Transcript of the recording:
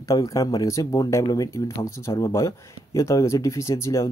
तपाईँको काम भनेको चाहिँ bone development, immune फङ्सन्सहरूमा भयो। यो तपाईँको चाहिँ डिफिसियन्सीले।